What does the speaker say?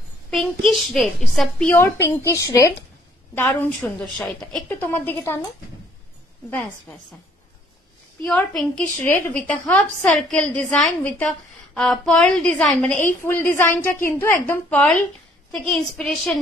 Pinkish red, it's a pure pinkish red. দারুণ সুন্দর শাড়িটা, একটু তোমার দিকে টানো, ব্যাস ব্যাস। Pure pinkish red with a half circle design with a pearl design, মানে এই ফুল ডিজাইনটা কিন্তু একদম পার্ল থেকে ইন্সপিরেশন।